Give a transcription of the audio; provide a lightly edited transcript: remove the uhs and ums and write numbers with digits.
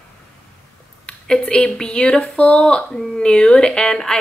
It's a beautiful nude, and I